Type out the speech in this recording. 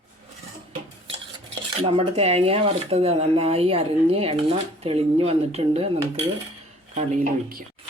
നമ്മുടെ തേങ്ങ വറുത്തത് നന്നായി അരഞ്ഞ് എണ്ണ തെളിഞ്ഞ് വന്നിട്ടുണ്ട്. നമുക്ക് കറിയിലൊഴിക്കാം.